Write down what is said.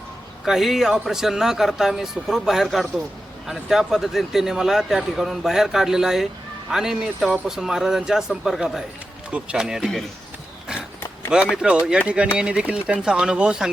काही ऑपरेशन न करता मी सुखरूप बाहेर काढतो आणि त्या पद्धतीने त्यांनी मला त्या ठिकाणून बाहेर काढलेलं आहे आणि मी तेव्हापासून महाराजांच्या संपर्कात आहे. खूप छान. या ठिकाणी बघा मित्र, या ठिकाणी यांनी देखील त्यांचा अनुभव सांगितला.